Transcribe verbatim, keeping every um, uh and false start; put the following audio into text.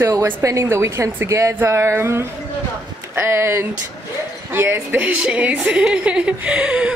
So we're spending the weekend together, and yes, there she is.